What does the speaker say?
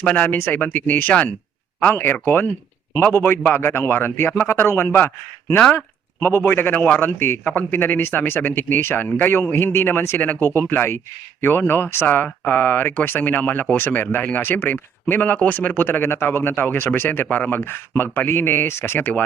Ba namin sa ibang technician ang aircon, mabovoid ba agad ang warranty? At makatarungan ba na mabovoid agad ang warranty kapag pinalinis namin sa ibang technician, gayong hindi naman sila nagko-comply yon, no, sa request ng minamahal na customer? Dahil nga siyempre may mga customer po talaga na tawag ng tawag sa service center para magpalinis kasi nga tiwala.